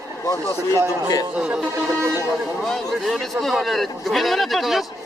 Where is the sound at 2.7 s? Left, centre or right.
Centre.